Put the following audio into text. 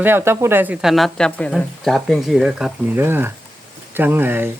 แล้วแต่ผู้ใดสิถนัดจับไป มัน เลย จับจังซี่เลยครับ นี่เด้อจังไง